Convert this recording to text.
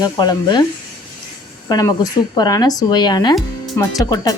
குழம்பு. இப்போ நமக்கு சூப்பரான சுவையான மொச்சக்கொட்டை.